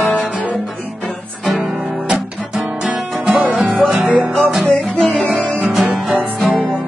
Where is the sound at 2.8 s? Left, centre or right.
Centre.